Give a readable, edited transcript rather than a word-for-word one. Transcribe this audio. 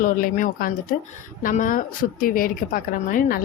ஃப்ளோர்லேயுமே உட்காந்துட்டு நம்ம சுற்றி வேடிக்கை பார்க்குற மாதிரி.